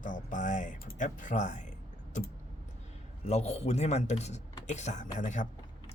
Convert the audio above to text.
ต่อไป apply ตุบ เราคูณให้มันเป็น x 3แล้วนะครับ